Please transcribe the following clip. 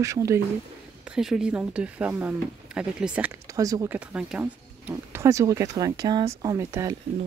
Chandelier, très joli, donc de forme avec le cercle, 3,95 €. Donc 3,95 € en métal noir.